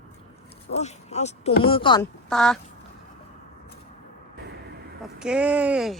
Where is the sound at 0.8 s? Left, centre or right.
Left.